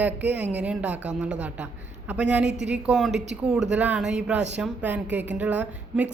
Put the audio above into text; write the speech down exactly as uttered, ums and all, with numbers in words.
Cake എങ്ങനെ ഉണ്ടാക്കാം എന്നുള്ളതാട്ടാ. അപ്പോൾ ഞാൻ ഇത്തിരി ക്വാണ്ടിറ്റി കൂടുതലാണ് ഈ പ്രാവശ്യം പാൻ കേക്കിന്റെ ഉള്ള മിക്സ്.